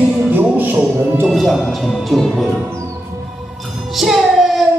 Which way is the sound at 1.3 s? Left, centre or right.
Centre.